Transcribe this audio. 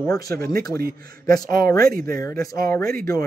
Works of iniquity that's already there, that's already doing.